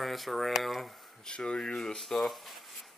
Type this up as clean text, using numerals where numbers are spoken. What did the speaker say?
Turn this around and show you the stuff.